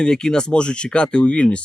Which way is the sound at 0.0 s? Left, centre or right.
Centre.